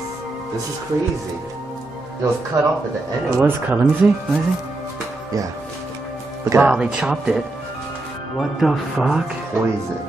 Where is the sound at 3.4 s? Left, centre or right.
Right.